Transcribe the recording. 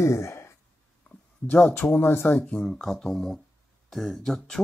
じゃあ腸内細菌かと思って、じゃあ腸